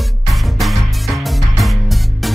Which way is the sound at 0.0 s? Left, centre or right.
Centre.